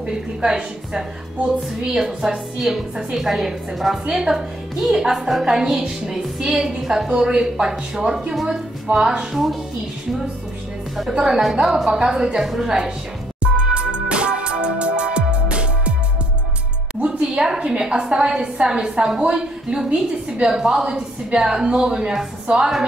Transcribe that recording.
Перекликающихся по цвету со всей коллекции браслетов, и остроконечные серьги, которые подчеркивают вашу хищную сущность, которую иногда вы показываете окружающим. Будьте яркими, оставайтесь сами собой, любите себя, балуйте себя новыми аксессуарами.